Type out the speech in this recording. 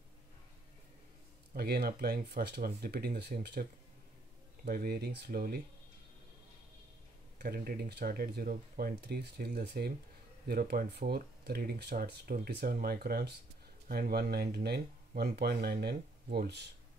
Again applying first one, repeating the same step by varying slowly. Current reading started 0.3, still the same, 0.4, the reading starts 27 microamps and 1.99 volts.